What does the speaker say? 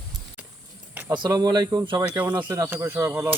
আসসালামু আলাইকুম, সবাই কেমন আছেন? আশা করি সবাই ভালো।